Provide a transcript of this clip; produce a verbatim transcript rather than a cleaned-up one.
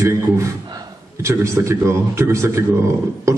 Dźwięków i czegoś takiego, czegoś takiego.